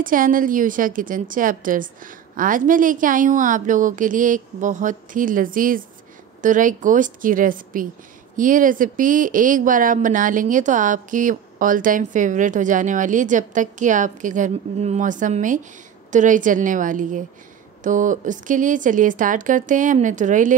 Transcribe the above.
Channel Yusha kitchen chapters. आज मैं लेके आई हूँ आप लोगों के लिए एक बहुत ही लजीज तुरई गोश्त की रेसिपी। ये रेसिपी एक बार आप बना लेंगे तो आपकी all time favourite हो जाने वाली है, जब तक कि आपके घर मौसम में तुरई चलने वाली है। तो उसके लिए चलिए स्टार्ट करते हैं। हमने तुरई ले